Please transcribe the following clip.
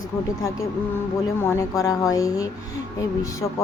ঘটে থাকে বলে মনে করা হয়। এ।